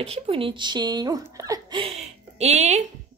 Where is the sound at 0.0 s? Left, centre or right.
Right.